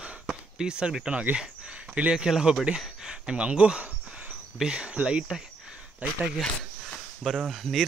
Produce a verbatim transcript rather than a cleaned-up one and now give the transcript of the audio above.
ಪೀಸಾಗಿ return ಆಗಿ, ಇಳಿಯೋಕ್ಕೆಲ್ಲ ಹೋಗಬೇಡಿ. ನಿಮ್ಗೆ ಹಂಗೂ ಬಿ ಲೈಟಾಗಿ ಲೈಟಾಗಿ ಬರೋ ನೀರು.